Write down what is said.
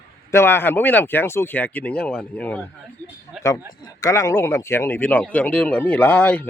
แต่ว่าหันบ่มีน้ำแข็งสู่แขกกินนี่ยังว่านี่ยังว่านี่ครับกำลังลงน้ำแข็งนี่พี่น้องเครื่องดื่มก็มีหลาย